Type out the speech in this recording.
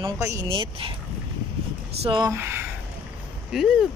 Nung kainit. So,